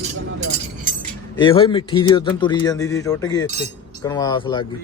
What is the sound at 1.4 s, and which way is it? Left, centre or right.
Speech, centre.